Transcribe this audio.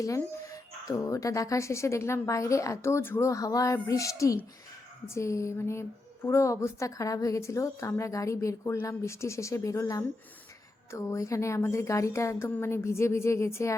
তো এটা দেখার শেষে দেখলাম বাইরে এত ঝোড়ো হাওয়া আর বৃষ্টি যে মানে পুরো অবস্থা খারাপ হয়ে গেছিলো। তো আমরা গাড়ি বের করলাম, বৃষ্টি শেষে বেরোলাম। তো এখানে আমাদের গাড়িটা একদম মানে ভিজে ভিজে গেছে।